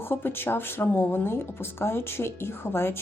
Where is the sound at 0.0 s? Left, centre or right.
Left.